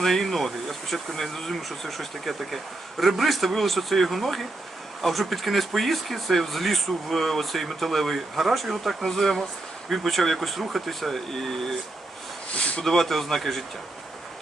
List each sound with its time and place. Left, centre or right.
0.0 s speech: centre
12.5 s speech: left
12.8 s speech: centre